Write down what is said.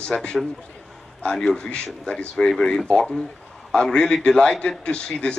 Perception and your vision. That is very, very important. I'm really delighted to see this.